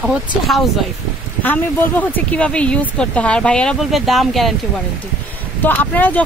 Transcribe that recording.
হচ্ছে house wife, আমি বলবো হচ্ছে কিভাবে ইউজ করতে হয়, আর ভাইয়ারা বলবে দাম, গ্যারান্টি, ওয়ারেন্টি। তো আপনারা যখন